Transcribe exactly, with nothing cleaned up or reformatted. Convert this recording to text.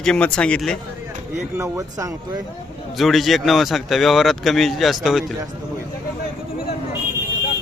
किंमत सांगितली? एक नव्वद सांगतोय. जोडीची एक नव्वद सांगता, व्यवहारात कमी जास्त होतील. जास्त होईल.